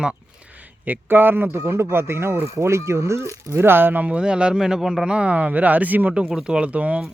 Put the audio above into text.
எக்காரணத்தை கொண்டு பார்த்தீங்கன்னா ஒரு கோழிக்கு வந்து வெறும் நம்ம வந்து எல்லாருமே என்ன பண்ணுறோன்னா வெறும் அரிசி மட்டும் கொடுத்து வளர்த்துவோம்.